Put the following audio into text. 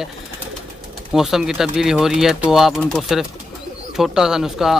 मौसम की तब्दीली हो रही है, तो आप उनको सिर्फ छोटा सा नुस्खा।